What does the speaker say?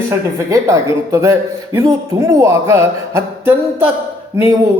Certificate ಆಗಿರುತ್ತದೆ. ಇದು ತುಂಬುವಾಗ ಅತ್ಯಂತ ನೀವು.